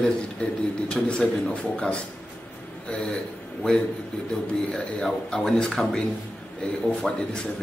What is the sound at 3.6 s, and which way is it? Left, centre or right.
A man's voice, centre.